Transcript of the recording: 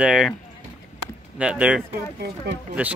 There. That there. The